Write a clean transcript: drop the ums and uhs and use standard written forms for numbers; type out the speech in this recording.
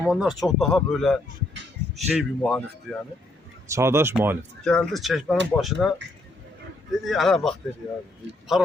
Zamanlar çok daha böyle şey bir muhalifti yani. Çağdaş muhalif. Geldi çeşmenin başına, dedi hele bak dedi yani. Para.